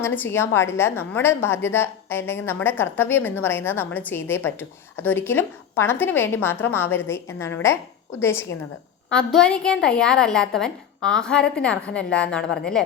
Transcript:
അങ്ങനെ ചെയ്യാൻ പാടില്ല. നമ്മുടെ ബാധ്യത അല്ലെങ്കിൽ നമ്മുടെ കർത്തവ്യം എന്ന് പറയുന്നത് നമ്മൾ ചെയ്തേ പറ്റൂ. അതൊരിക്കലും പണത്തിന് വേണ്ടി മാത്രമാവരുത് എന്നാണ് ഇവിടെ ഉദ്ദേശിക്കുന്നത്. അധ്വാനിക്കാൻ തയ്യാറല്ലാത്തവൻ ആഹാരത്തിന് അർഹനല്ല എന്നാണ് പറഞ്ഞല്ലേ.